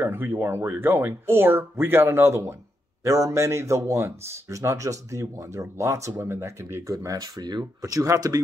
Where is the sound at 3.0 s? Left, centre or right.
Right.